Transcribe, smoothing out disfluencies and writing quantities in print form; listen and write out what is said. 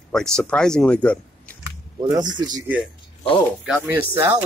Like, surprisingly good. What else did you get? Oh, got me a salad.